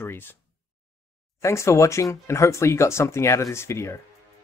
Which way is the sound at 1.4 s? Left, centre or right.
Left.